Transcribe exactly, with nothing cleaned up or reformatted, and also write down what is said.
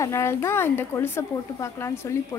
அதனால தான் இந்த கொலுசை போட்டு பார்க்கலான்னு சொல்லி போட்டு.